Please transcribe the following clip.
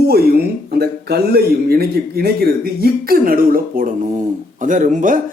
பூவையும் அந்த கல்லையும் இணைக்கிறதுக்கு இக்கு நடுவுல போடணும். அதான் ரொம்ப